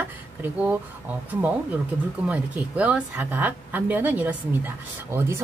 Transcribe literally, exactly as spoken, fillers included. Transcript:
그리고 어, 구멍 이렇게 물구멍 이렇게 있고요. 사각 앞면은 이렇습니다. 어디서